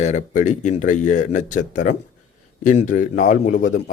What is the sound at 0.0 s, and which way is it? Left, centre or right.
A man's voice, left.